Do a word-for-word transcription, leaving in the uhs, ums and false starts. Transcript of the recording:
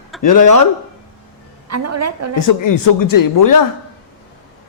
Yun na yun? Ano ulit? Ulit? Isog-isog, J mo ya.